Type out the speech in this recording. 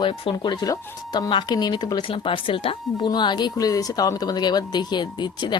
Phone করেছিল, তো মাকে নিয়ে নিতে বলেছিলাম পার্সেলটা। বুনো আগেই খুলে দিয়েছে, তাও আমি তোমাদেরকে একবার দেখিয়ে দিচ্ছি।